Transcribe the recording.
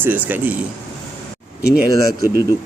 Sekali. Ini adalah kedudukan.